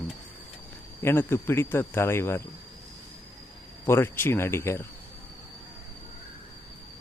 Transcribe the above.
எனக்கு பிடித்த தலைவர் புரட்சி நடிகர்.